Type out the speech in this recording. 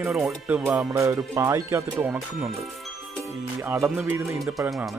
ഇങ്ങനെ ഒരു ഇട്ട് നമ്മുടെ ഒരു പായ്ക്കകത്തിട്ട് ഉണക്കുന്നുണ്ട്. ഈ അടന്ന് വീഴുന്ന ഈന്തപ്പഴങ്ങളാണ്.